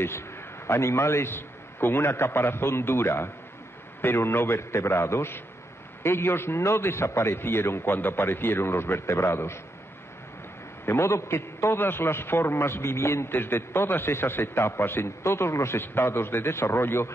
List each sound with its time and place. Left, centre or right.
0.7 s a man's voice: left
10.9 s a man's voice: left